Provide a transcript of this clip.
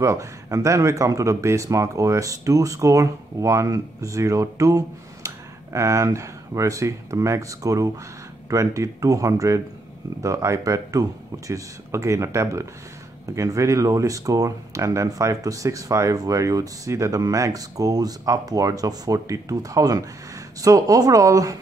Well, and then we come to the Basemark OS 2 score 102, and where you see the max go to 2200, the iPad 2, which is again a tablet, again very lowly score. And then 5265, where you would see that the max goes upwards of 42,000. So overall,